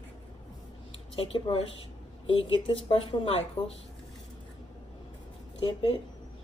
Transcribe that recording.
Take your brush, and you get this brush from Michael's. Dip it.